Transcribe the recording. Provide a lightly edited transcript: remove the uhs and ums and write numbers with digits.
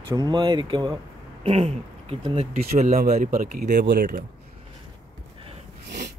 ചുമ്മാ ഇരിക്കുമ്പോൾ കിട്ടുന്ന ടിഷ്യൂ എല്ലാം വാരി പറക്കി ഇതേപോലെ ഇടുക.